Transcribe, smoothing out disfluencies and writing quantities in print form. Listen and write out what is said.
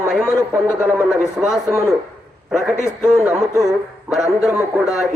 మహిమను పొందగలమన్న విశ్వాసమును ప్రకటిస్తూ నమ్ముతూ మనందరము కూడా.